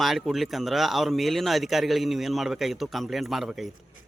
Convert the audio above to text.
ಮಾಡಿ ಕೊಡ್ಲಿಕ್ಕಂದ್ರೆ ಅವ್ರ ಮೇಲಿನ ಅಧಿಕಾರಿಗಳಿಗೆ ನೀವು ಏನು ಮಾಡಬೇಕಾಗಿತ್ತು? ಕಂಪ್ಲೇಂಟ್ ಮಾಡಬೇಕಾಗಿತ್ತು.